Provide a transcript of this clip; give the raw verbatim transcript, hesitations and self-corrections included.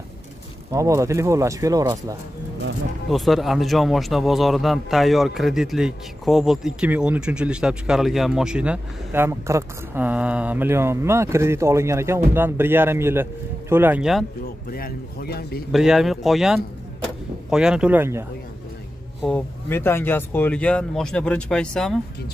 Mabodo telefonlashib kelaverasizlar. Do'stlar, Andijon mashina bozoridan tayyor kreditlik Cobalt ikki ming o'n uchinchi yil ishlab chiqarilgan mashina dan qirq millionmi kredit olingan ekan, undan bir yarim yili to'langan. Yo'q, bir yarim yil qolgan, bir yarim yil qolgan, qolgani to'langan. Xo'p, metan gaz qo'yilgan. Mashina birinchi pozitsiyami?